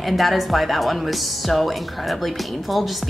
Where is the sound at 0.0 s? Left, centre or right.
Centre.